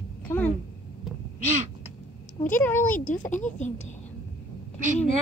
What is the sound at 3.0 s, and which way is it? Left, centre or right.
Speech, left.